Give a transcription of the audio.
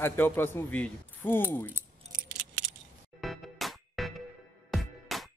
Até o próximo vídeo. Fui!